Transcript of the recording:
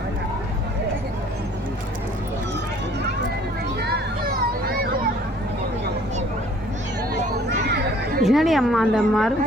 என்னடி அம்மா அந்த.